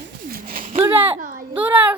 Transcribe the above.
Dur, dur.